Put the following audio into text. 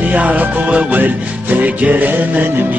Yeɛreq wawal, taggara ma.